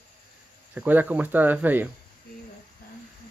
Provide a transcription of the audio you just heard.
¿Se acuerda cómo estaba de feo? Sí, bastante.